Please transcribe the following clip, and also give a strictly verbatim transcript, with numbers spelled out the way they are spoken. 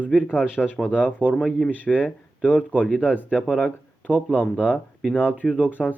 bir karşılaşmada forma giymiş ve dört gol yedi asist yaparak toplamda bin altı yüz doksan.